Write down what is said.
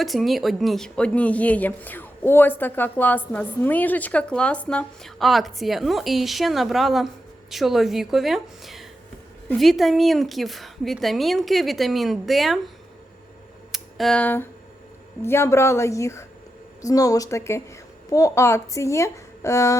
Ціні однієї. Ось така класна знижечка, класна акція. Ну і ще набрала чоловікові вітамінків. Вітамінки, вітамін Д. Я брала їх знову ж таки по акції.